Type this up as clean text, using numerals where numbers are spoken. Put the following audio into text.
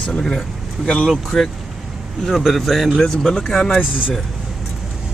So look at that. We got a little creek, a little bit of vandalism, but look how nice this is.